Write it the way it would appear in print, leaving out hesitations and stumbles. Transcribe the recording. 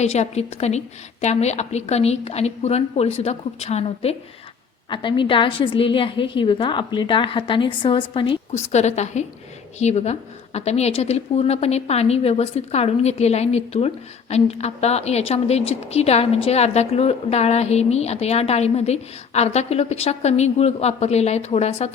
पाहिजे आपली कणिक, त्यामुळे आपली कणिक आणि पुरणपोळीसुद्धा खूप छान होते. आता मी डाळ शिजलेली आहे. ही बघा, आपली डाळ हाताने सहजपणे कुस्करत आहे. ही बघा, आता मी याच्यातील पूर्णपणे पाणी व्यवस्थित काढून घेतलेलं आहे नितळून. आणि आता याच्यामध्ये जितकी डाळ म्हणजे अर्धा किलो डाळ आहे, मी आता या डाळीमध्ये अर्धा किलोपेक्षा कमी गूळ वापरलेला आहे थोडासा.